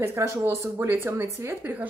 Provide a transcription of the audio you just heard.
Опять крашу волосы в более темный цвет, перехожу.